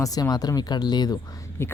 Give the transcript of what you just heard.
సమస్య మాత్రం ఇక్కడ లేదు.